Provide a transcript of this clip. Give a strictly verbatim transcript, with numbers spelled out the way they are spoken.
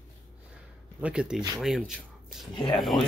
Look at these lamb chops. Yeah, the